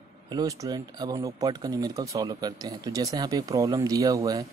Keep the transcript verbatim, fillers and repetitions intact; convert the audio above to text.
Hello student, अब हम लोग पर्ट का न्यूमेरिकल सॉल्व करते हैं। तो जैसे यहाँ पे एक प्रॉब्लम दिया हुआ है।